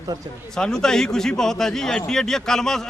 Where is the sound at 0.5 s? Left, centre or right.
Centre.